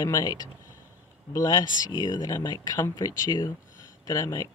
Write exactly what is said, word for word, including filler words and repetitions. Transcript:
I might bless you, that I might comfort you, that I might